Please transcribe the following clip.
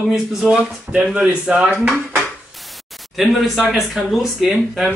Kaugummis besorgt. Dann würde ich sagen, es kann losgehen.